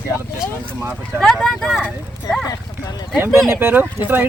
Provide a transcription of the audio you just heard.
Help చేసినందుకు మాకు చాలా హ్యాపీగా ఉంది. ఏం పేరు నీ పేరు? ఇట్రా.